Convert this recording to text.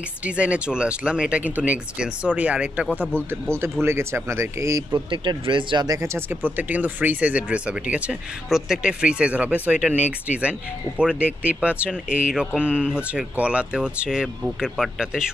Next ডিজাইনে চলে আসলাম, এটা কিন্তু next design. Sorry, আরেকটা কথা বলতে বলতে ভুলে গেছি আপনাদেরকে, এই প্রত্যেকটা ড্রেস যা দেখাচ্ছে আজকে প্রত্যেকটা কিন্তু ফ্রি সাইজের ড্রেস হবে, ঠিক আছে? প্রত্যেকটাই ফ্রি সাইজের হবে। সো এটা নেক্সট ডিজাইন, উপরে দেখতেই পাচ্ছেন এই রকম হচ্ছে গলাতে হচ্ছে বুকের পাটটাতে।